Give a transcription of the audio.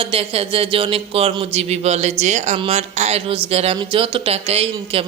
দেখা যায় যে অনেক কর্মজীবী বলে যে আমার আয় রোজগার, আমি যত টাকাই ইনকাম